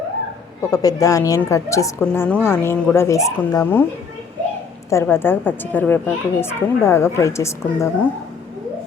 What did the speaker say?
ఒక పెద్ద onion cut చేసుకున్నాను, ఆనియన్ కూడా వేసుకుందాము. తర్వాత పచ్చి కరివేపాకు వేసుకొని బాగా ఫ్రై చేసుకుందాము.